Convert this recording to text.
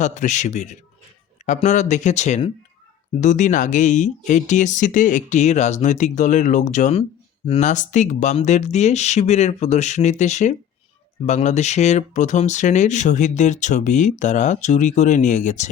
ছাত্র শিবির। আপনারা দেখেছেন দুদিন আগেই এই টিএসসিতে একটি রাজনৈতিক দলের লোকজন নাস্তিক বামদের দিয়ে শিবিরের প্রদর্শনীতে এসে বাংলাদেশের প্রথম শ্রেণীর শহীদদের ছবি তারা চুরি করে নিয়ে গেছে।